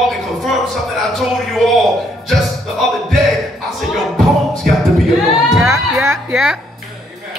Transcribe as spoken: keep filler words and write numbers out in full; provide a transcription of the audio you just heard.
And confirm something I told you all just the other day. I said, your bones got to be anointed. Yeah, yeah, yeah.